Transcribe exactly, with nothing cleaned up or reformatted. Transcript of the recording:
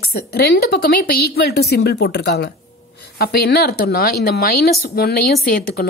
ரெண்டு பக்கமே இப்ப equal to simple போட்டிருக்காங்க. அப்ப என்ன அர்த்தம்னா இந்த மைனஸ் ஒன்னையும் சேர்த்துக்கணும்.